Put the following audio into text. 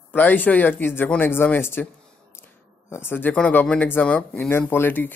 প্রায়শই আর কি যে কোনো এক্সামে এসছে, যে কোনো গভর্নমেন্ট এক্সামে হোক, ইন্ডিয়ান পলিটি।